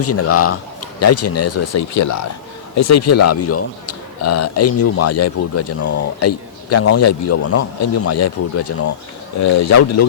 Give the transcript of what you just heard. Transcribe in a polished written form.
ပ်ရှင်တကားရိုက်ချင်တယ်ဆိုစိတ်ဖြစ်လာတယ်အဲ့စိတ်ဖြစ်လာပြီးတော့အဲ့မြို့မှာရိုက်ဖို့အတွက်ကျွန်တော်အဲ့ကံကောင်းရိုက်ပြီးတော့ပေါ့နော်အဲ့မြို့မှာရိုက်ဖို့အတွက်ကျွန်တော်ရောက်။